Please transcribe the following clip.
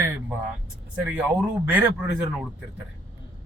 ಸರಿ, ಅವರು ಬೇರೆ ಪ್ರೊಡ್ಯೂಸರ್ನ ಹುಡುಕ್ತಿರ್ತಾರೆ.